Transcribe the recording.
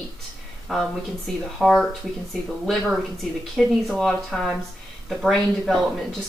We can see the heart, we can see the liver, we can see the kidneys a lot of times, the brain development, just